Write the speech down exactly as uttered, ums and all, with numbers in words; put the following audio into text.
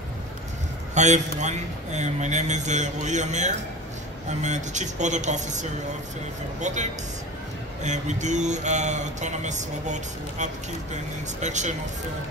Hi everyone, uh, my name is uh, Roy Amir. I'm uh, the Chief Product Officer of uh, Verobotics. Uh, we do uh, autonomous robot for upkeep and inspection of uh,